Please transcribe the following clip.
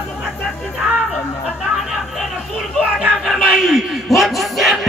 मुक़द्दस किताब अल्लाह ने अपने रसूल को अता फरमाई, वो जिससे।